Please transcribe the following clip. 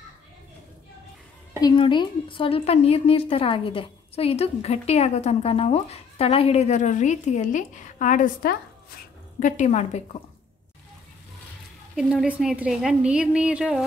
ಈಗ ನೋಡಿ, ಸ್ವಲ್ಪ ನೀರು ನೀರು ಥರ ಆಗಿದೆ. ಸೊ ಇದು ಗಟ್ಟಿ ಆಗೋ ತನಕ ನಾವು ತಳ ಹಿಡಿದಿರೋ ರೀತಿಯಲ್ಲಿ ಆಡಿಸ್ತಾ ಗಟ್ಟಿ ಮಾಡಬೇಕು. ಇದು ನೋಡಿ ಸ್ನೇಹಿತರೆ, ಈಗ ನೀರು ನೀರು.